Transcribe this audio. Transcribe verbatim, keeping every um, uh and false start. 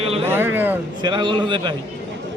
সেরা গোল এটাই।